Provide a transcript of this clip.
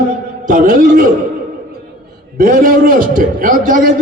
ತಾವೆಲ್ಲರೂ ಬೇರೆಯವರು ಅಷ್ಟೇ, ಯಾವ ಜಾಗ.